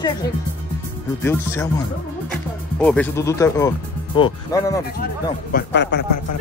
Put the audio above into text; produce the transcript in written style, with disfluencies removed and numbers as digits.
Meu Deus do céu, mano. Ô, veja o Dudu tá... Ô, ô. Não, não, não, Vitinho. Não, para, para, para, para, para.